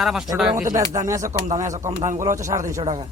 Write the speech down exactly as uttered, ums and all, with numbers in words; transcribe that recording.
এগুলোর মধ্যে বেশ দামি আছে, কম দামে আছে। কম দামগুলো হচ্ছে সাড়ে তিনশো টাকা।